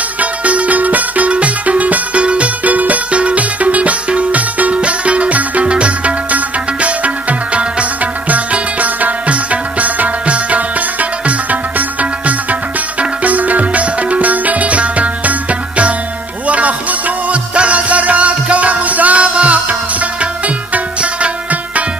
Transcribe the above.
و محمودو ته نظر کوه مدامه.